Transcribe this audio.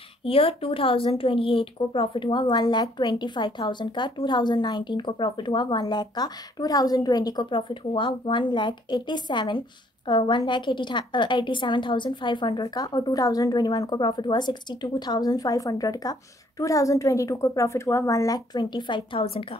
Year 2028 को profit हुआ 1,25,000 का। 2019 को प्रॉफिट हुआ 1 लाख का। 2020 को प्रॉफिट हुआ 1,87,500 का और 2021 को प्रॉफिट हुआ 62,500 का। 2022 को प्रॉफिट हुआ 1,25,000 का।